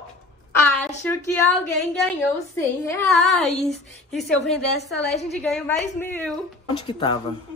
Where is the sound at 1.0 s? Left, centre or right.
Centre.